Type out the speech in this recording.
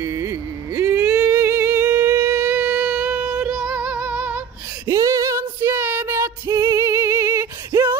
Insieme a te.